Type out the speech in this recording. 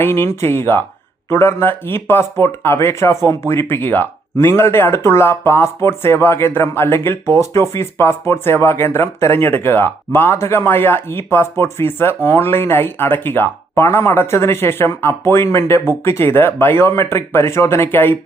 In ചെയ്യുക. തുടർന്ന് E passport അപേക്ഷാ ഫോം പൂരിപ്പിക്കുക. നിങ്ങളുടെ അടുത്തുള്ള പാസ്പോർട്ട് സേവാ കേന്ദ്രം അല്ലെങ്കിൽ post office passport സേവാ കേന്ദ്രം തിരഞ്ഞെടുക്കുക. ബാധകമായ E passport fees ഓൺലൈനായി അടയ്ക്കുക. പണമടച്ചതിന് ശേഷം അപ്പോയിന്റ്മെന്റ് ബുക്ക് ചെയ്ത് ബയോമെട്രിക് പരിശോധനയ്ക്കായി.